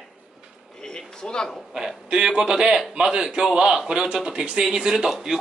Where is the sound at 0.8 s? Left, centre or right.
Centre.